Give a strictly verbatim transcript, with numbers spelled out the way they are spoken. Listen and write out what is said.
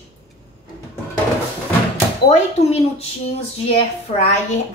Oito minutinhos de air fryer.